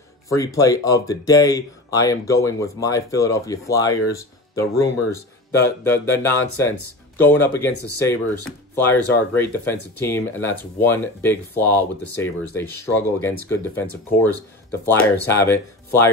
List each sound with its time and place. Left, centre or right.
0.3 s speech: centre
14.9 s speech: centre